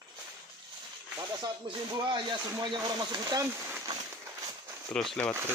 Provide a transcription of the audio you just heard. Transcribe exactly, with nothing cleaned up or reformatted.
Pada saat musim buah ya semuanya orang masuk hutan. Terus lewat terus.